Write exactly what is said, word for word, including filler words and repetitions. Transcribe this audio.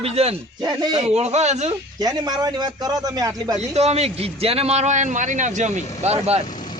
બીજન. જેની તમે ઓળખો હજુ? જેની મારવાની વાત કરો તમે આટલી બધી? ઈ તો અમે ગીજાને મારવા એને મારી નાખજો અમે બાર બાર.